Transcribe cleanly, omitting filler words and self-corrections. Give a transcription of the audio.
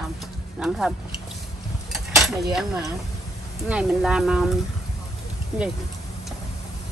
Ăn không? Mày vừa ăn mà. Cái này mình làm cái gì?